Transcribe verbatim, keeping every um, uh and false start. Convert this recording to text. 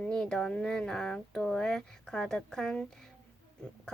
너는 악도에 가득한.